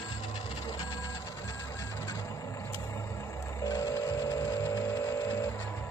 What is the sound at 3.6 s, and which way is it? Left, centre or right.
Vehicle, left.